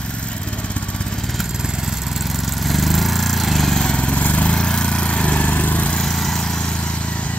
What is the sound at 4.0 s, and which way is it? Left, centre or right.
Vehicle, left.